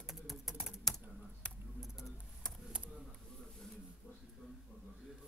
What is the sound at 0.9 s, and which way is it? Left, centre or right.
Typing, centre.